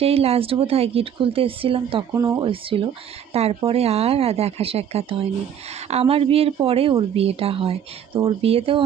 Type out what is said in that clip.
সেই লাস্ট বোধহয় গিট খুলতে এসেছিলাম, তখনও এসেছিলো। তারপরে আর দেখা সাক্ষাৎ হয়নি। আমার বিয়ের পরে ওর বিয়েটা হয়, তো ওর বিয়েতেও।